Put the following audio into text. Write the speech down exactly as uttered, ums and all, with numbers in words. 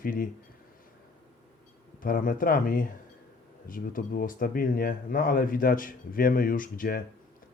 Chwili parametrami, żeby to było stabilnie, no ale widać, wiemy już, gdzie.